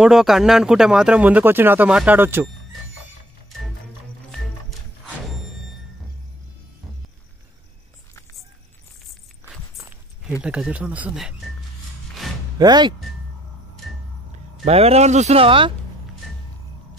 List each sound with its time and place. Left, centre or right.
0.0 s speech: centre
9.8 s a sound: centre
10.4 s speech: centre
12.2 s a sound: centre
12.5 s speech: centre
14.6 s speech: right